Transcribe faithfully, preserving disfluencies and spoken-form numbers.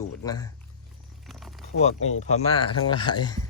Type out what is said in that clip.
ดนะ พวกนี่พม่าทั้งหลาย